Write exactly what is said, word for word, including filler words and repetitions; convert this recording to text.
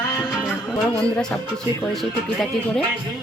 দেখো বন্ধুরা, সব কিছুই করেছি টুকিটাকি করে।